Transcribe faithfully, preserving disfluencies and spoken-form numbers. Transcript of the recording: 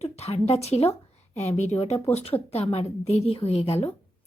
ঠান্ডা ছিল, ভিডিওটা পোস্ট করতে আমার দেরি হয়ে গেল।